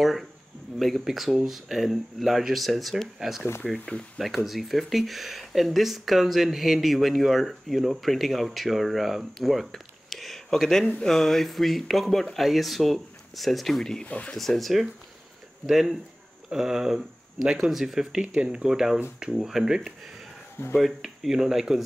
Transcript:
Megapixels and larger sensor as compared to Nikon Z50, and this comes in handy when you are, you know, printing out your work. Okay, then if we talk about ISO sensitivity of the sensor, then Nikon Z50 can go down to 100, but you know, Nikon